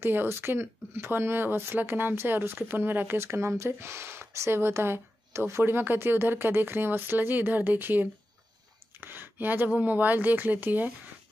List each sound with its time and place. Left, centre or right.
0.0 s speech: right
3.2 s speech: right